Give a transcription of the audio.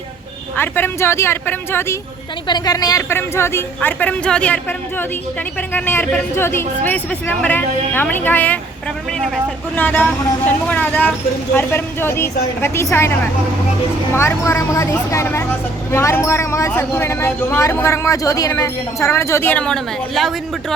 அற்பெரும் ஜோதி அற்பெரும் ஜோதி தனிப்பெருங்கருணை அற்பெரும் ஜோதி அற்பெரும் ஜோதி அற்பெரும் ஜோதி தனிப்பெருங்கருணை அற்பெரும் ஜோதி சிவ சிவ சிதம்பர ராமலிங்காய பிரபலமணி நம. சர்க்குருநாதா சண்முகநாதா அற்பெரும் ஜோதி அகத்தீசாய நம. மாறுமுகார மகா தேசிகாய நம. மாறுமுகார மகா சர்க்குரு நம. மாறுமுகார மகா ஜோதி நம. சரவண ஜோதி நமோ நம. எல்லா உயிரும்.